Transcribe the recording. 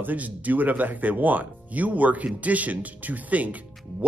They just do whatever the heck they want. You were conditioned to think